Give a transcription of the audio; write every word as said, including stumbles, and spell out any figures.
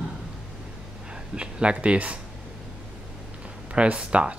Like this. Press start.